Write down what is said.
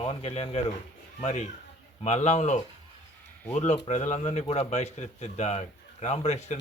పవన్ కళ్యాణ్ గారు మరి మల్లాంలో ఊర్లో ప్రజలందరినీ కూడా బహిష్కరిస్తే గ్రామ బహిష్కరణ.